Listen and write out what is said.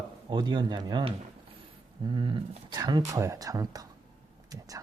어디였냐면 장터야, 장터. 네,